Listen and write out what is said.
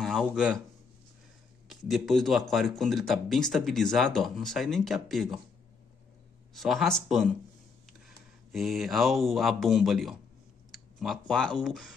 Alga depois do aquário, quando ele tá bem estabilizado, ó, não sai nem que apego, ó. Só raspando. A bomba ali, ó.